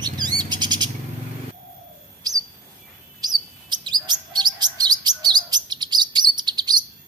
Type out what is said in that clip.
(no speech)